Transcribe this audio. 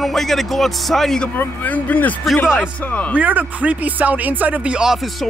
Why you got to go outside and you got to bring this freaking laptop? You guys, we heard a creepy sound inside of the office, so